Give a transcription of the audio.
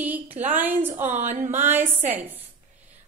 Lines on myself.